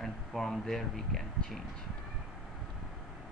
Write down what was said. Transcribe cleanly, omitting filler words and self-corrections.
And from there we can change.